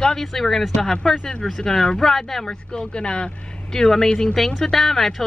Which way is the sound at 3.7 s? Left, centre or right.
Centre.